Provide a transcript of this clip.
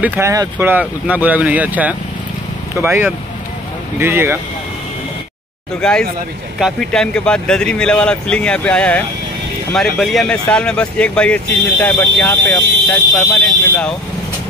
भी खाए हैं, थोड़ा उतना बुरा भी नहीं है, अच्छा है। तो भाई अब दीजिएगा। तो गाइस काफ़ी टाइम के बाद ददरी मेला वाला फीलिंग यहाँ पे आया है। हमारे बलिया में साल में बस एक बार ये चीज़ मिलता है, बट यहाँ पे अब शायद परमानेंट मिल रहा हो।